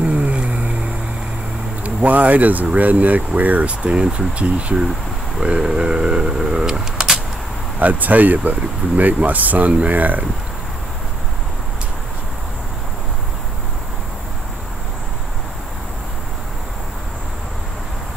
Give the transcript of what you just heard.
Why does a redneck wear a Stanford t-shirt? Well, I'd tell you, but it would make my son mad.